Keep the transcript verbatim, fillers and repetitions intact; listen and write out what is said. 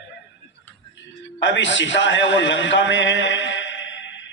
अभी सीता है वो लंका में है।